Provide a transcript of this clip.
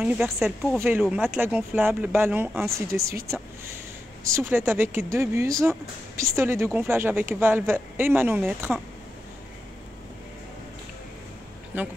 Universel pour vélo, matelas gonflable, ballon, ainsi de suite. Soufflette avec deux buses, pistolet de gonflage avec valve et manomètre. Donc